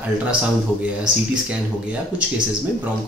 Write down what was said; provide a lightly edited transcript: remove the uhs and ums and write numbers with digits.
Ultrasound हो गया, CT scan हो गया, कुछ केसेस में ब्रोंको।